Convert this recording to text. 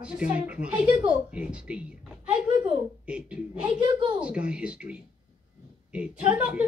Sky Crime. Hey Google. HD. Hey Google. 821. Hey Google. Sky History. 822. Turn up the